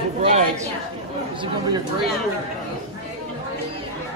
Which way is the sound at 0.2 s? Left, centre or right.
Right.